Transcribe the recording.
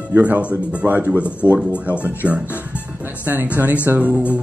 your health and provide you with affordable health insurance. Outstanding, Tony. So